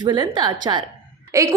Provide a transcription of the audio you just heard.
ज्वलंत आचार.